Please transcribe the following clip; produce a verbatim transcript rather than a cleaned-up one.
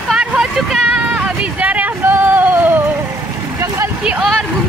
पार हो चुका, अभी जा रहे हैं हम लोग जंगल की ओर।